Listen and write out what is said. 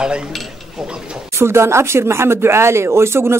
U qabto. Suldaan Abshir Maxamed Ducaale oo isaguna.